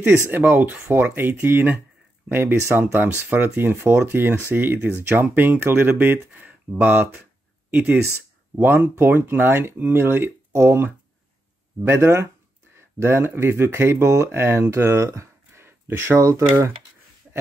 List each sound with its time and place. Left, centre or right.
0.0 s speech: right
3.0 s speech: right
8.5 s speech: right